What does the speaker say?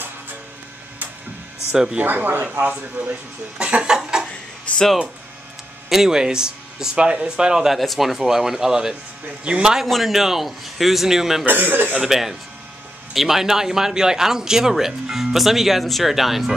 So beautiful. Really positive relationship. So, anyways, despite all that, that's wonderful. I love it. You might want to know who's a new member of the band. You might not. You might be like, I don't give a rip. But some of you guys, I'm sure, are dying for it.